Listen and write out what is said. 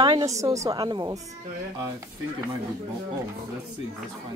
Dinosaurs or animals? I think it might be both. Oh, let's see. Let's find.